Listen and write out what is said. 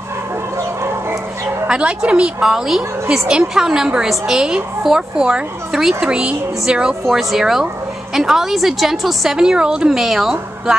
I'd like you to meet Ollie. His impound number is A4433040, and Ollie's a gentle 7-year-old male, black.